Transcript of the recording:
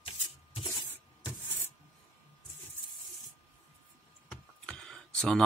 So now.